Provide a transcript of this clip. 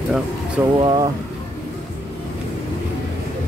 Yeah, so.